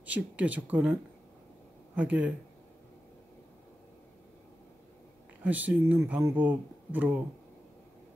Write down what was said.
쉽게 접근하게 할 수 있는 방법으로.